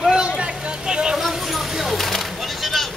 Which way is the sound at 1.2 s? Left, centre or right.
Centre.